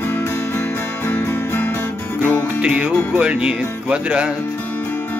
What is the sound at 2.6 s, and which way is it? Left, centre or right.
Music, centre.